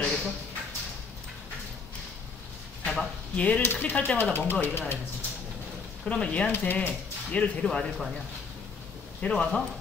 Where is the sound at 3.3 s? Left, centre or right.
Left.